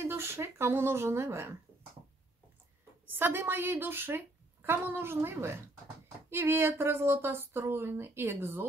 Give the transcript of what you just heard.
Души, кому нужны вы? Сады моей души, кому нужны вы? И ветры златоструйны, и экзоты.